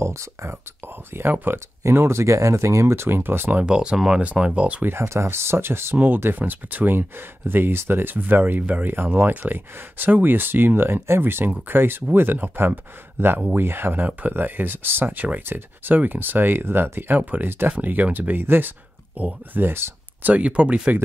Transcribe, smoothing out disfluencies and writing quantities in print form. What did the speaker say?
Volts out of the output. In order to get anything in between plus 9 volts and minus 9 volts, we'd have to have such a small difference between these that it's very, very unlikely. So we assume that in every single case with an op-amp that we have an output that is saturated. So we can say that the output is definitely going to be this or this. So you've probably figured